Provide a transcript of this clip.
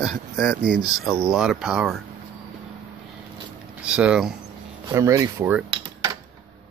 That needs a lot of power. So I'm ready for it.